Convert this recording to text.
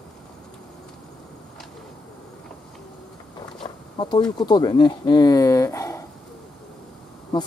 ということでね、